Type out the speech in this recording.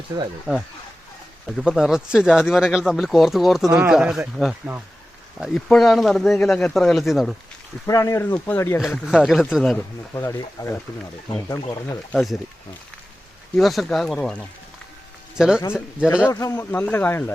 ഇതിപ്പോ നിറച്ച് ജാതി മരങ്ങൾ തമ്മിൽ കോർത്ത് കോർത്ത് നിൽക്കുക. ഇപ്പോഴാണ് നടുന്നതെങ്കിൽ അങ്ങ് എത്ര അകലത്തിൽ നടും? ഇപ്പോഴാണെങ്കിൽ ഒരു 30 അടി അകലത്തിൽ. അകലത്തിൽ നടും. 30 അടി അകലത്തിൽ നടും ഏറ്റവും കുറഞ്ഞത്. അത് ശരി. ഈ വർഷം കാ കുറവാണോ? ചില വർഷം നല്ല കായുണ്ട്.